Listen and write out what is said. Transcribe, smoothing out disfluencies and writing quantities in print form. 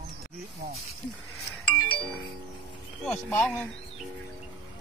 Ủa, sao báo không?